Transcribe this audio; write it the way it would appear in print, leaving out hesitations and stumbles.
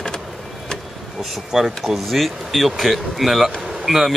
Posso fare così, io che nella mia